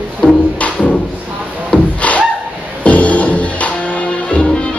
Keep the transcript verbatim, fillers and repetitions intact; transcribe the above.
(no speech)